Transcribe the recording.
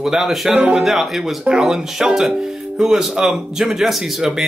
Without a shadow of a doubt, it was Alan Shelton, who was Jim and Jesse's band.